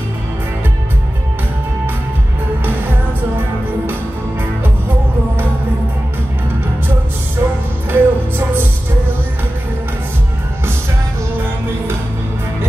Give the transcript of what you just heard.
Hands on me, a hold on me, touch so pale, so scary to kiss, strangle me.